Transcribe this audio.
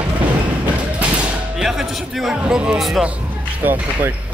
Я хочу, чтобы ты его пробовал сюда. Что? Какой?